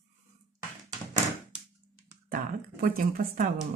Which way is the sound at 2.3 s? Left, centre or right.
Right.